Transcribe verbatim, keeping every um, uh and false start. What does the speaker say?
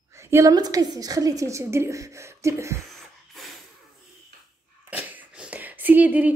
يلا ما تقيسيش، خلي تيتي ديري ديري سيليا ديري.